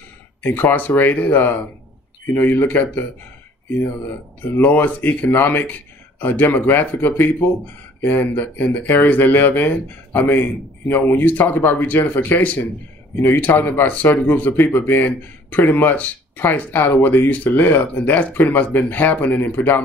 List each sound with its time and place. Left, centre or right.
0.4 s speech: left
4.6 s speech: left